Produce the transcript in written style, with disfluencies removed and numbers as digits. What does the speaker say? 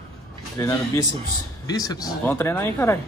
Treinando bíceps. Bíceps? Vamos treinar aí, caralho.